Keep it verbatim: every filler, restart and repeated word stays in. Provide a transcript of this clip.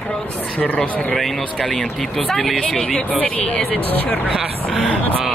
Churros reinos calientitos, deliciositos. City is its churros. Uh,